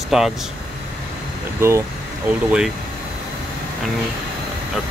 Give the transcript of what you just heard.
Tags that go all the way and.